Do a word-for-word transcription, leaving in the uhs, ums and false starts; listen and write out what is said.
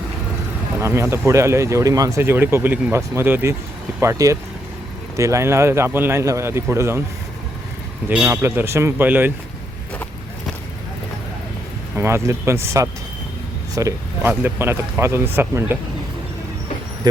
पण आम्ही आता पुढे आलो आहे. जेवढी माणसं, जेवढी पब्लिक बसमध्ये होती ती पाठी आहेत. ते लाईन लावायला, आपण लाईन लावायला आधी पुढे जाऊन, जेव्हा आपलं दर्शन पहिलं होईल. वाजलेत पण सात, सॉरी, वाजलेत पण आता पाच वाजून सात मिनटं.